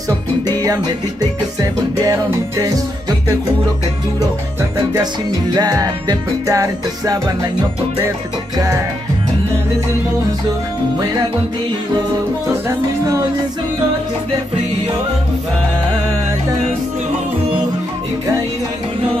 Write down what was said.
Que un día me diste y que se volvieron intensos. Yo te juro que es duro tratar de asimilar, despertar entre sábana y no poderte tocar. Nada es hermoso como era contigo. Todas mis noches son noches de frío. Faltas tú, he caído en un